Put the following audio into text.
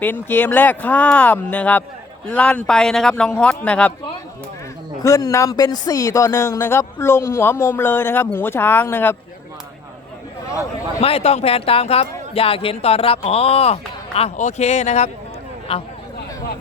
เป็นเกมแรกข้ามนะครับ ลั่นไปนะครับน้องฮอตนะครับ ขึ้นนำเป็น4-1นะครับ ลงหัวมุมเลยนะครับ หูช้างนะครับ ไม่ต้องแผนตามครับ อยากเห็นตอนรับอ๋ออ่ะโอเคนะครับ เอา